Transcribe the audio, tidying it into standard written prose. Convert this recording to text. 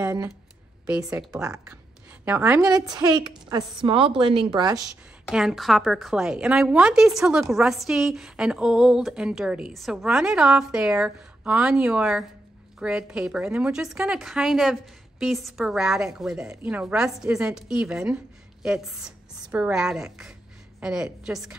In basic black. Now I'm gonna take a small blending brush and copper clay, and I want these to look rusty and old and dirty. So run it off there on your grid paper, and then we're just gonna kind of be sporadic with it. You know, rust isn't even, it's sporadic, and it just